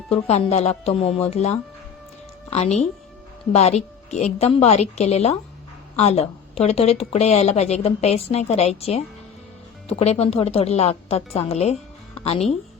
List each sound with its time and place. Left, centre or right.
0.3 s speech: left
10.0 s speech: left